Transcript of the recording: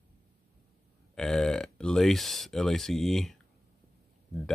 At lace, L-A-C-E.